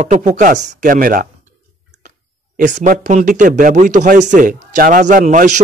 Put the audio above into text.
Autofocus camera. স্মার্টফোনটিতে ব্যবহৃত হয়েছে 4900